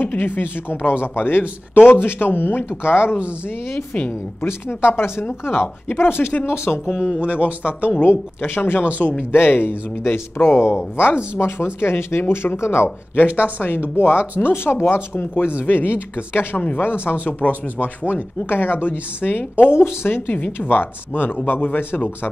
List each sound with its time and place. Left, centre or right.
0.0 s a woman's voice: left
3.9 s speech: left
4.5 s a woman's voice: left
7.2 s a man's voice: right
8.0 s a woman's voice: left
13.1 s a woman's voice: left